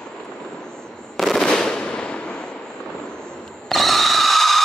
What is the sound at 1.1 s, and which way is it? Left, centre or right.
Fireworks, centre.